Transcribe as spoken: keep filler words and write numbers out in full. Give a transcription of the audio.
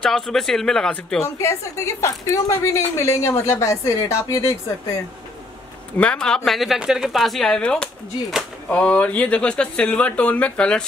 पचास रुपए सेल में लगा सकते हो। हम कह सकते हैं कि फैक्ट्रियों में भी नहीं मिलेंगे मतलब ऐसे रेट, आप ये देख सकते हैं। मैम आप मैन्युफैक्चर के पास ही आए हुए हो। जी। और ये देखो इसका सिल्वर टोन में कलर।